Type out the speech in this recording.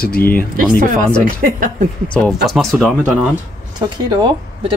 Die noch nie gefahren sind. So, was machst du da mit deiner Hand? Torqeedo mit dem